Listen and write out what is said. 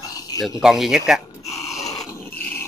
Được con duy nhất á.